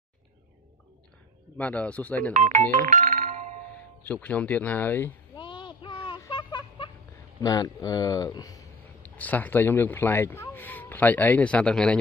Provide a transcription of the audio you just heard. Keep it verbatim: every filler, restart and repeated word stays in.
បាទសួស្តីអ្នកទាំងអស់គ្នាជួបខ្ញុំទៀតហើយបាទអឺសាសត្រីខ្ញុំរឿងប្លែកប្លែកអីដោយសារតែថ្ងៃនេះ។